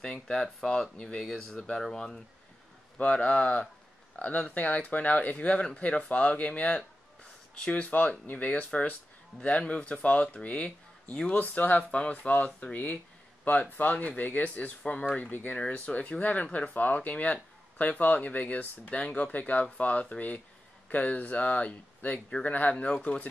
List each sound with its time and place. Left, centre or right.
0.0 s speech: centre
3.0 s speech: left